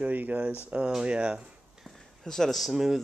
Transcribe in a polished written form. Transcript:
Show you guys. Oh yeah, just had a smooth.